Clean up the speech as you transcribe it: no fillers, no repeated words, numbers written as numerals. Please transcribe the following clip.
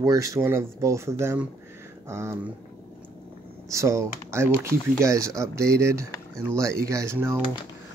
Worst one of both of them. So I will keep you guys updated and let you guys know.